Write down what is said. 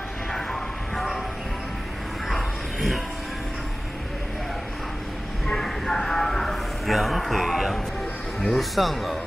羊腿羊牛上脑。